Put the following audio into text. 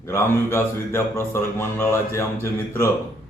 ग्रामविकास विद्या प्रसारक मंडळाचे आमचे मित्र.